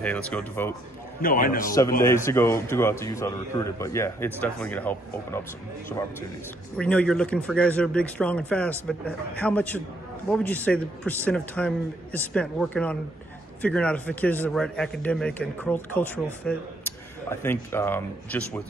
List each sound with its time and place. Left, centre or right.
0.0 s speech: centre
1.2 s a man's voice: left
2.0 s a man's voice: centre
6.8 s speech: centre